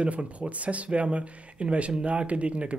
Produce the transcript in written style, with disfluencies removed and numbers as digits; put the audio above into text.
Sinne von Prozesswärme, in welchem nahegelegene